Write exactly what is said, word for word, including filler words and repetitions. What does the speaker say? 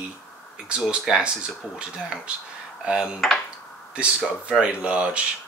Exhaust gases are ported out. Um, this has got a very large